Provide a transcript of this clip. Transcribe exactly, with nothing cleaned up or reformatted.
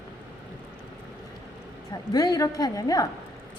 자, 왜 이렇게 하냐면